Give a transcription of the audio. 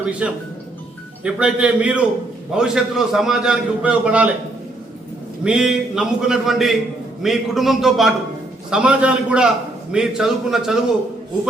విషయం ఎప్పుడైతే మీరు భవిష్యత్తులో సమాజానికి ఉపయోగపడాలి, మీ నమ్ముకున్నటువంటి మీ కుటుంబంతో పాటు సమాజానికి కూడా మీరు చదువుకున్న చదువు.